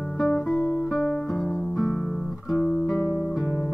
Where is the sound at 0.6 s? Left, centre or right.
Left.